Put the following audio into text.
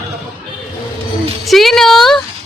Chinu.